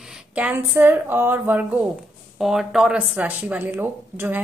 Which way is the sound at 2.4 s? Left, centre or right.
Centre.